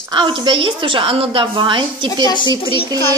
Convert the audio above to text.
А у тебя есть уже? А ну давай, теперь ты приклей.